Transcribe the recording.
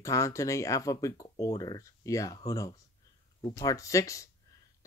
Continent alphabet orders. Yeah, who knows? Part 6.